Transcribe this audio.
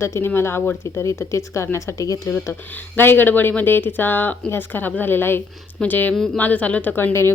पद्धतीने मला आवडते, तर इथं तेच करण्यासाठी घेतलेलं होतं. घाई गडबडीमध्ये तिचा गॅस खराब झालेला आहे. म्हणजे माझं चालू होतं कंटिन्यू.